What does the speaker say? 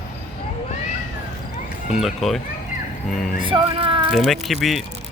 Bunu da koy. Sonra Demek ki bir